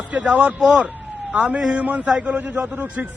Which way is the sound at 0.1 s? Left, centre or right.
Right.